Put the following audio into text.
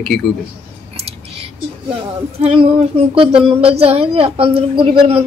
কি করবেন? আমি অসংখ্য ধন্যবাদ জানাই যে আপনাদের গরিবের মধ্যে।